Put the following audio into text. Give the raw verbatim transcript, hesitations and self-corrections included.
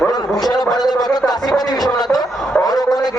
म्हणून भूषण भरत काशीपती विश्वनाथ और.